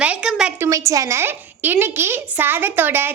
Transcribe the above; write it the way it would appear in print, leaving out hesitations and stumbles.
Welcome back to my channel. இன்னைக்கு சாதத்தோட